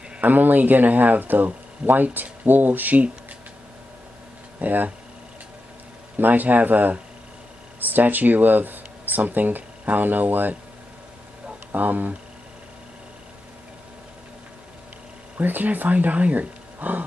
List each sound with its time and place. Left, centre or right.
0.2 s speech: right
4.6 s speech: right
6.1 s speech: right
11.7 s speech: right
15.3 s speech: right